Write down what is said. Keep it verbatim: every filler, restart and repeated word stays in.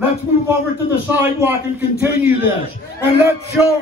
Let's move over to the sidewalk and continue this. And let's show.